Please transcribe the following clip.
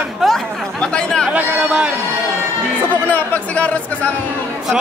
Patay na! Alaga naman! Subok na pag si Carlos kasama.